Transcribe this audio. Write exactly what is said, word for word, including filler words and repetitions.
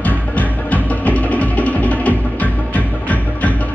(no speech)